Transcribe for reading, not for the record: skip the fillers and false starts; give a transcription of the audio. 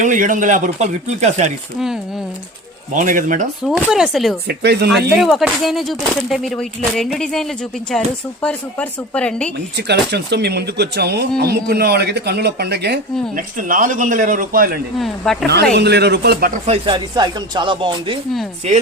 750 రూపాయలు రిప్లికా శారీస్. బాగున్నాయి కదా మేడం? సూపర్ అసలు. సెట్ వైజ్ ఉన్నాయి. అందరూ ఒక డిజైన్ చూపిస్తుంటే మీరు వీటిలో రెండు డిజైన్లు చూపించారు. Super, super, super అండి. మంచి కలెక్షన్స్ తో మేము ముందుకు వచ్చాము. అమ్ముకున్న వాళ్ళకైతే కన్నుల పండగే. నెక్స్ట్ 420 రూపాయలు అండి. బటర్ఫ్లై. 420 రూపాయలు బటర్ఫ్లై శారీస్. ఐటమ్ చాలా బాగుంది. సేల్.